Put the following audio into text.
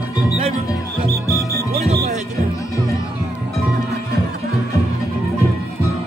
だいぶ俺のから。